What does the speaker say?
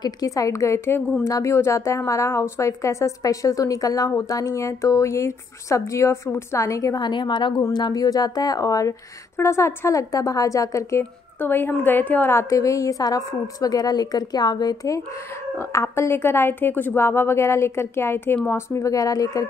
Market की side गए थे। घूमना भी हो जाता है हमारा, हाउसवाइफ का ऐसा स्पेशल तो निकलना होता नहीं है, तो ये सब्जी और फ्रूट्स लाने के बहाने हमारा घूमना भी हो जाता है और थोड़ा सा अच्छा लगता है बाहर जा कर के। तो वही हम गए थे और आते हुए ये सारा फ्रूट्स वगैरह लेकर के आ गए थे। एप्पल लेकर आए थे, कुछ गुआवा वगैरह लेकर के आए थे, मौसमी वगैरह लेकर।